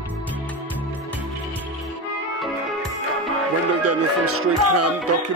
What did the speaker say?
Wendell Daniel from StreetCam.